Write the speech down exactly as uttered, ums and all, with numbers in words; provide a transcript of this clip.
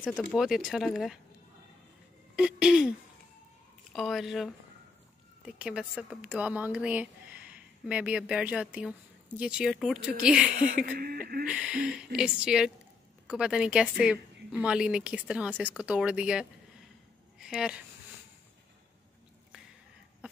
तो बहुत ही अच्छा लग रहा है। और देखिए बस सब अब दुआ मांग रहे हैं, मैं भी अब बैठ जाती हूँ। ये चेयर टूट चुकी है। इस चेयर को पता नहीं कैसे माली ने किस तरह से इसको तोड़ दिया है। खैर।